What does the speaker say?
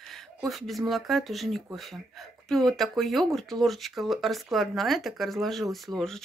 Кофе без молока — это уже не кофе. Купила вот такой йогурт, ложечка раскладная, такая разложилась ложечка.